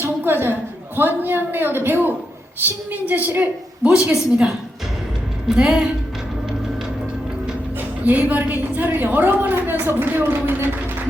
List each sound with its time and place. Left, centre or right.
0.0 s a sound: right
0.9 s a woman's voice: right
3.8 s a woman's voice: centre
5.5 s a woman's voice: centre
8.1 s a woman's voice: right